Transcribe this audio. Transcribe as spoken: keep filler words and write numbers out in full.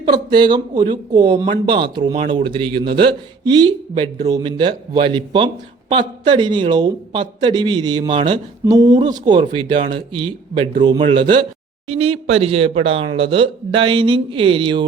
പ്രത്യേകം ഒരു കോമൺ ബാത്റൂമാണ് കൊടുത്തിരിക്കുന്നത്. ഈ ബെഡ്റൂമിന്റെ വലിപ്പം പത്തടി നീളവും പത്തടി വീതിയുമാണ്. നൂറ് സ്ക്വയർ ഫീറ്റാണ് ഈ ബെഡ്റൂം ഉള്ളത്. ഇനി പരിചയപ്പെടാനുള്ളത് ഡൈനിങ് ഏരിയ.